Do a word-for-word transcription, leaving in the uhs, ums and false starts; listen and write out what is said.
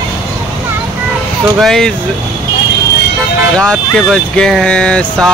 तो गाइज रात के बज गए हैं सात।